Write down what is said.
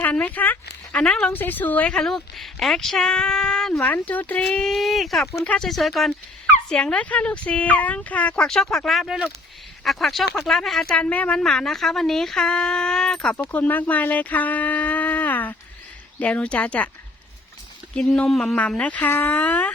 ทันไหมคะอ่ะนั่งลงสวยๆค่ะลูก Action one two three ขอบคุณค่ะสวยๆก่อน เสียงด้วยค่ะลูกเสียงค่ะ ขวักโชคขวักลาภด้วยลูกอ่ะขวักโชคขวักลาภให้อาจารย์แม่มันหมานะคะ วันนี้ค่ะ ขอบพระคุณมากมายเลยค่ะ เดี๋ยวหนูจ๋าจะ กินนมหม่ำๆนะคะ